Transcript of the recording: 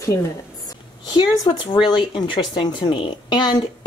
Minutes. Here's what's really interesting to me, and